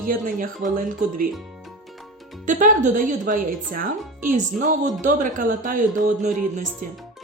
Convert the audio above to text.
Поєднання хвилинку-дві. Тепер додаю 2 яйця і знову добре калатаю до однорідності.